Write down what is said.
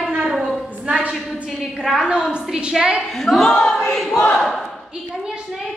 Народ, значит, у телекрана он встречает Новый год! И, конечно,